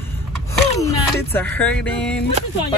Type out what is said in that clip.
Feet are hurting.